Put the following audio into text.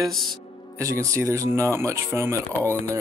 As you can see, there's not much foam at all in there.